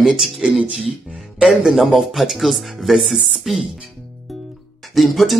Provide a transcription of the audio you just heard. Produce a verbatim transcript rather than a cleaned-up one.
Kinetic energy and the number of particles versus speed. The important